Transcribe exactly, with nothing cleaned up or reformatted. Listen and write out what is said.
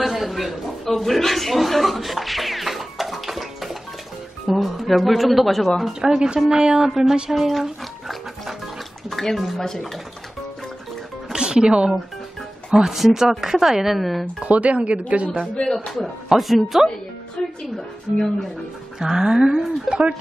마시는 소리야 저거? 어, 물 마시는. 와, 야, 물 좀 더 마셔봐. 아, 괜찮나요? 물 마셔요. 얘는 못 마셔 이거. 귀여워. 아, 진짜 크다 얘네는. 거대한 게 느껴진다. 두 배가 커요. 아, 진짜? 근데 얘 털찐 거야. 중형견이. 아, 털.